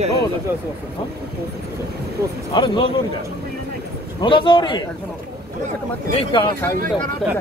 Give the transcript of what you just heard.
あれ野田総理だよ。野田総理。元気か。